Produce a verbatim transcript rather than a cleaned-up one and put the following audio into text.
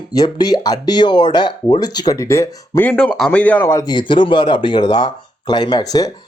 எப்படி அடியோட ஒழிச்சு கட்டிட்டு மீண்டும் அமைதியான வாழ்க்கைக்கு திரும்புவார் அப்படிங்கிறது தான் கிளைமேக்ஸு.